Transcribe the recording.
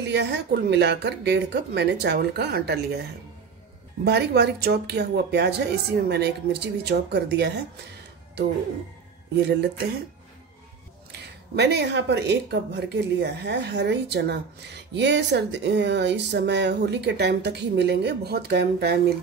लिया है। कुल मिलाकर 1.5 कप मैंने चावल का आटा लिया है। बारीक बारीक चॉप किया हुआ प्याज है, इसी में मैंने एक मिर्ची भी चॉप कर दिया है, तो ये ले लेते हैं। मैंने यहाँ पर 1 कप भर के लिया है हरी चना। ये सर्दी इस समय होली के टाइम तक ही मिलेंगे, बहुत कम टाइम।